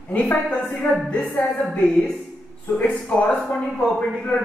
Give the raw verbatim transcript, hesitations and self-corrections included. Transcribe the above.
And if I consider this as a base, so its corresponding perpendicular